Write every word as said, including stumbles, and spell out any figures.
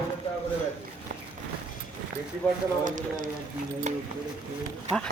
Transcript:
Fifty percent.